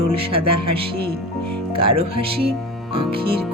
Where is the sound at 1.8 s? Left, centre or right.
Centre.